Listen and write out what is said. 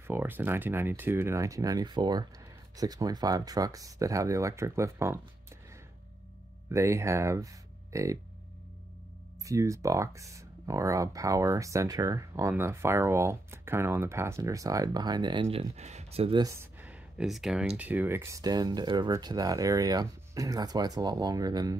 So 1992 to 1994, 6.5 trucks that have the electric lift pump, they have a fuse box or a power center on the firewall, kind of on the passenger side behind the engine. So this is going to extend over to that area. That's why it's a lot longer than